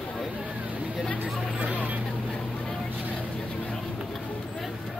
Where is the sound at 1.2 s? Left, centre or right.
Right.